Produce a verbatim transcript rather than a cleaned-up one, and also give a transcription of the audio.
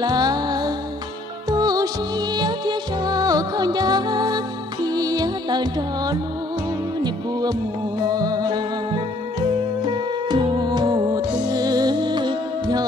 Là tu xia thiên sao không nhớ kia tận cho luôn ni của mùa. Mùa tư.